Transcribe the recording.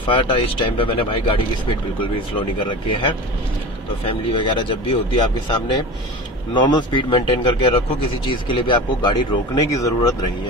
इस टाइम पे मैंने भाई गाड़ी की स्पीड बिल्कुल भी स्लो नहीं कर रखी है। तो फैमिली वगैरह जब भी होती है आपके सामने normal speed maintain करके रखो, किसी चीज़ के लिए भी आपको गाड़ी रोकने की ज़रूरत नहीं है।